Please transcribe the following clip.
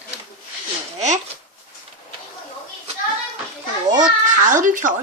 네. 그리고 다음 편.